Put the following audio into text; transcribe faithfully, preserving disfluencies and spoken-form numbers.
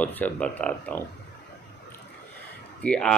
से बताता हूँ कि।